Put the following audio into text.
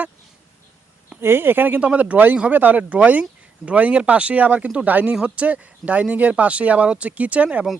এখানে কিন্তু আমাদের ড্রয়িং হবে। তাহলে ড্রয়িংয়ের পাশেই আবার কিন্তু ডাইনিং হচ্ছে, ডাইনিংয়ের পাশেই আবার হচ্ছে কিচেন এবং